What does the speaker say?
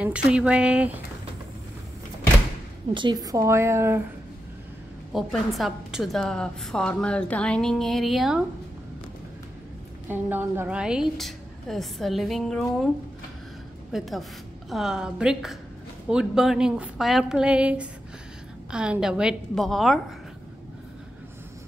Entryway, entry foyer opens up to the formal dining area, and on the right is the living room with a brick wood burning fireplace and a wet bar.